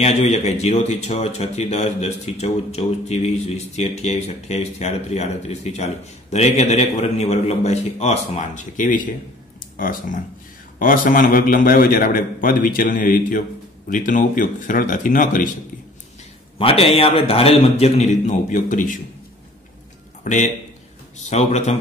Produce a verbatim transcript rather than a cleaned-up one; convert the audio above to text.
અહીંયા જોઈએ કે જીરોથી છ, છથી દસ, દસથી ચૌદ, ચૌદથી વીસ, વીસથી અઠ્યાવીસ, અઠ્યાવીસથી આડત્રીસ, આડત્રીસથી ચાલીસ, દરેકે દરેક વર્ગની વર્ગ લંબાઈ છે અસમાન છે. કેવી છે? અસમાન. અસમાન વર્ગ લંબાઈ હોય ત્યારે આપણે પદ વિચલનની રીતિઓ રીતનો ઉપયોગ સરળતાથી ન કરી શકીએ. માટે અહીંયા આપણે ધારેલ મધ્યકની રીતનો ઉપયોગ કરીશું. આપણે સૌપ્રથમ.